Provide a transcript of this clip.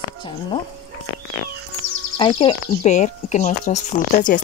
Echando. Hay que ver que nuestras frutas ya